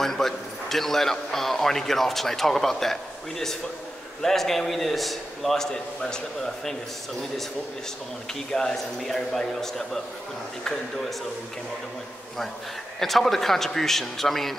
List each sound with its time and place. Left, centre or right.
0.0 s a man's voice: centre
8.5 s a man's voice: centre
13.0 s a man's voice: centre